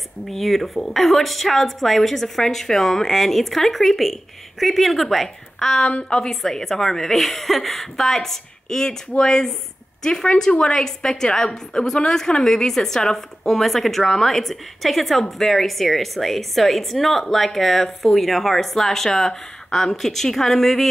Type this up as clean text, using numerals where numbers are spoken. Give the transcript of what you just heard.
Beautiful. I watched Child's Play, which is a French film, and it's kind of creepy. Creepy in a good way. Obviously, it's a horror movie, but it was different to what I expected. It was one of those kind of movies that start off almost like a drama. It takes itself very seriously. So it's not like a full, you know, horror slasher, kitschy kind of movie.